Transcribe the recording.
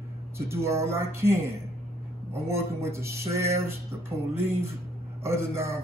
To do all I can. I'm working with the sheriffs, the police, other